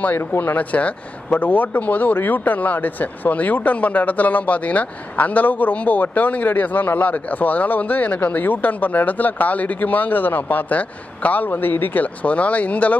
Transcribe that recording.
இருக்கும்னு நினச்சேன். பட் ஓட்டும் போது ஒரு யூட்டர்ன்லாம் அடித்தேன். ஸோ அந்த யூட்டர்ன் பண்ணுற இடத்துலலாம் பார்த்தீங்கன்னா அந்தளவுக்கு ரொம்ப டேர்னிங் ரேடியஸ்லாம் நல்லா இருக்குது. ஸோ அதனால் வந்து எனக்கு அந்த யூட்டர்ன் பண்ணுற இடத்துல கால் இடிக்குமாங்கிறத நான் பார்த்தேன். கால் வந்து இடிக்கலை. ஸோ அதனால் இந்தளவுக்கு.